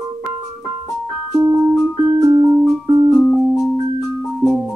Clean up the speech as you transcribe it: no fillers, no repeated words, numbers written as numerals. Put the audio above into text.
(no speech)